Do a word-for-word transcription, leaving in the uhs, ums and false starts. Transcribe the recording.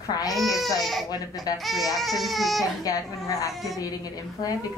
Crying is like one of the best reactions we can get when we're activating an implant because.